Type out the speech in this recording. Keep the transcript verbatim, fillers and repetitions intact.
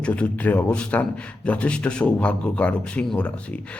চতুর্থে অবস্থান, যথেষ্ট সৌভাগ্যকারক সিংহ রাশি।